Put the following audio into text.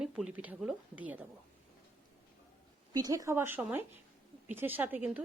পুলি পিঠাগুলো দিয়ে দেবো। পিঠে খাওয়ার সময় পিঠের সাথে কিন্তু